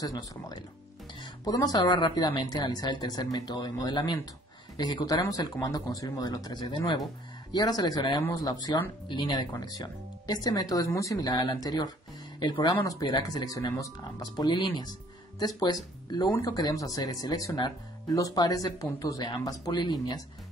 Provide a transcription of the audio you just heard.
Nuestro modelo. Podemos ahora rápidamente analizar el tercer método de modelamiento. Ejecutaremos el comando construir modelo 3D de nuevo y ahora seleccionaremos la opción línea de conexión. Este método es muy similar al anterior. El programa nos pedirá que seleccionemos ambas polilíneas. Después, lo único que debemos hacer es seleccionar los pares de puntos de ambas polilíneas.